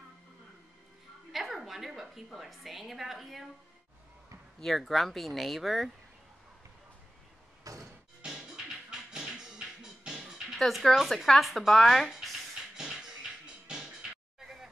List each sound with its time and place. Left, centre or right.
1.3 s a woman's voice: centre
4.6 s speech: centre
7.6 s music: right
8.2 s music: centre
10.6 s speech: centre
12.7 s music: centre
14.4 s a sound: centre